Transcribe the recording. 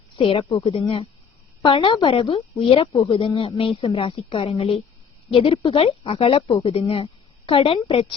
சேரப்போகுதுங்க. பண வரவு உயரப்போகுதுங்க. மேசம் ராசிக்காரங்களே, எதிர்ப்புகள் அகலப்போகுதுங்க. கடன் பிரச்சனை.